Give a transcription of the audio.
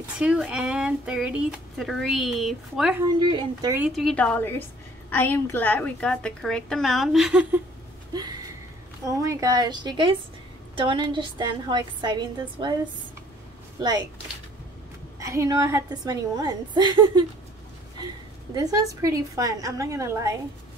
2 and 33, $433. I am glad we got the correct amount. Oh my gosh, you guys don't understand how exciting this was. Like, I didn't know I had this many ones. This was pretty fun, I'm not gonna lie.